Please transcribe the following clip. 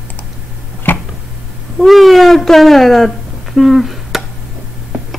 We have done.